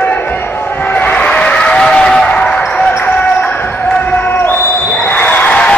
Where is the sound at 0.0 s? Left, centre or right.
Left.